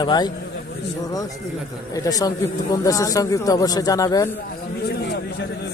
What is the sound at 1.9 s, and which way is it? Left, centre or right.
Speech, centre.